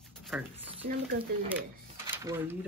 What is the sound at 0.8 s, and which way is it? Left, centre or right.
Speech, right.